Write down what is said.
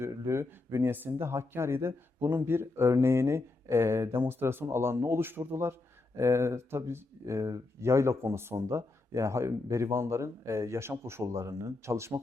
Müdürlüğü bünyesinde Hakkari'de bunun bir örneğini, demonstrasyon alanını oluşturdular. Tabii yayla konusunda yani berivanların yaşam koşullarının, çalışma